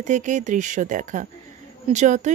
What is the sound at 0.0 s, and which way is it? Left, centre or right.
Speech, right.